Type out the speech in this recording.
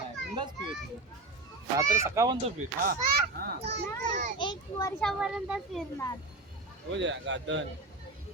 बिंदास फिर तू. रात्र सकाळपर्यंत फिर. हा हा. एक वर्षापर्यंत फिरणार. हो जा गार्डन.